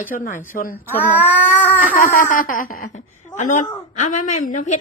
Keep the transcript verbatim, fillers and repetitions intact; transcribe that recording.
ชนหน่อยชนชนนม เอานนท์เอาไม่ไม่น้องเพชร